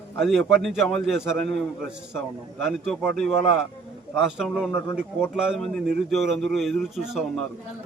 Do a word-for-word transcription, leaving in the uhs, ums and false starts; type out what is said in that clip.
అది ఎప్పటి నుంచి అమలు చేస్తారని మేము ప్రశ్నిస్తూ ఉన్నాం. దానితో పాటు ఇవాళ రాష్ట్రంలో ఉన్నటువంటి కోట్లాది మంది నిరుద్యోగులందరూ ఎదురు చూస్తూ ఉన్నారు.